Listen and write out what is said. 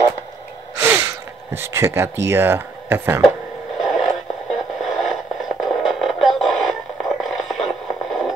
Let's check out the FM.